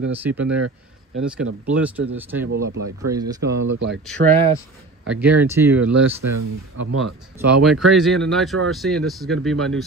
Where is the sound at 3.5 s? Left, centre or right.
Right.